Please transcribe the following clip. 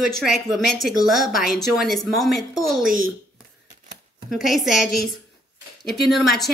Attract romantic love by enjoying this moment fully. Okay, Saggies. If you're new to my channel,